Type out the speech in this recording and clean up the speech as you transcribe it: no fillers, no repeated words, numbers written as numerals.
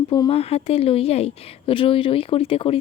বোমা হাতে লইয়াই রই রই করিতে করিতে।